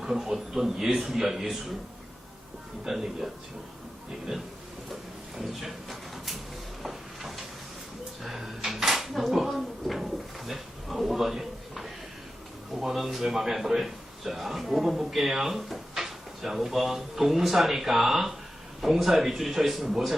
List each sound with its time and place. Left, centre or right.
0.0 s a man's voice: centre
2.8 s a man's voice: centre
4.3 s a man's voice: centre
6.8 s a sound: centre
12.8 s a man's voice: centre